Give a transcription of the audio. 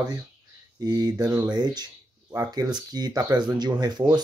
E dando leite. Aqueles que tá precisando de um reforço.